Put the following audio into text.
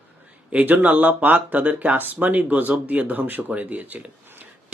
এই জন্য আল্লাহ পাক তাদেরকে আসমানি গজব দিয়ে ধ্বংস করে দিয়েছিলেন।